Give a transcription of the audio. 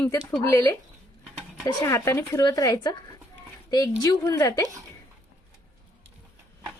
निघतात फुगलेले, तसे हाताने फिरवत राहायचं, ते एकजीव होऊन जाते.